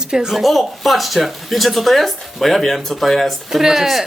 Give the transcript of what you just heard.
Piesek. O, patrzcie! Wiecie, co to jest? Bo ja wiem, co to jest. To macie w